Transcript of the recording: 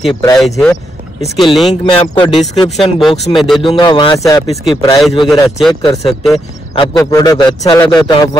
की प्राइस है। इसकी लिंक मैं आपको डिस्क्रिप्शन बॉक्स में दे दूंगा, वहां से आप इसकी प्राइस वगैरह चेक कर सकते हैं। आपको प्रोडक्ट अच्छा लगा तो आप।